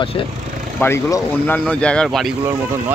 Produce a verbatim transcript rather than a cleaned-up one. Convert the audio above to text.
আছে বাড়িগুলো অন্যান্য জায়গার বাড়িগুলোর মতো নয়।